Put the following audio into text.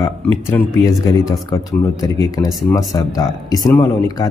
Mithran PS గారి దర్శకత్వంలో తెరకెక్కిన సినిమా సర్దార్. ఈ సినిమాలోని